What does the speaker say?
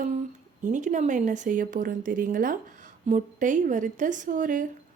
இன்றைக்கி நம்ம என்ன செய்ய போகிறோம் தெரியுங்களா? முட்டை வறுத்த சோறு.